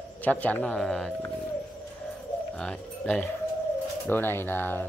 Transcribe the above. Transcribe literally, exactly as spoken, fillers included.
Chắc chắn là đấy, đây đôi này là.